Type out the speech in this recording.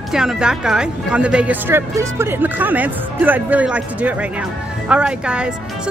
Down of that guy on the Vegas Strip, please put it in the comments because I'd really like to do it right now. All right, guys, so.